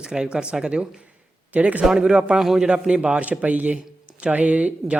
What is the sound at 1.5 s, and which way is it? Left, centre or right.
Speech, right.